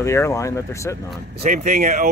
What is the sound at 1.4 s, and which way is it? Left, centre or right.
Speech, right.